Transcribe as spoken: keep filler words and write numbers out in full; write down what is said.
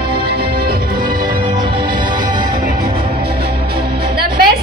The best.